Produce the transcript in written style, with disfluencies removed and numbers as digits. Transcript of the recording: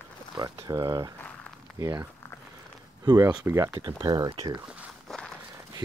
But, yeah. Who else we got to compare her to?